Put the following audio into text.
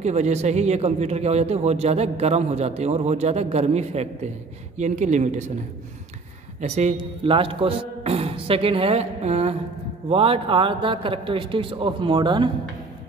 की वजह से ही ये कंप्यूटर क्या हो जाते हैं, बहुत ज़्यादा गर्म हो जाते हैं और बहुत ज़्यादा गर्मी फेंकते हैं। ये इनकी लिमिटेशन है। ऐसे last question second है, what are the characteristics of modern।